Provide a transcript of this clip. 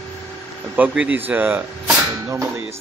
Buckwheat is normally.